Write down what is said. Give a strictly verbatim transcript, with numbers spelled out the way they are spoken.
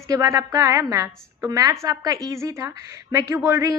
इसके बाद आपका आया मैथ्स। तो मैथ्स आपका ईजी था। मैं क्यों बोल रही हूँ?